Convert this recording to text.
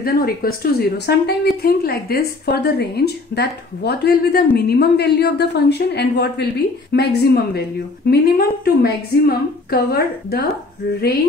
Than or equals to 0. Sometimes we think like this for the range, that what will be the minimum value of the function and what will be maximum value. Minimum to maximum cover the range.